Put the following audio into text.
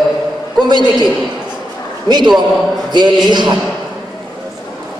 Kummei tiki, mi tuang valley hei.